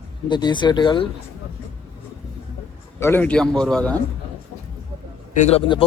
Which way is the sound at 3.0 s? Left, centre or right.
Centre.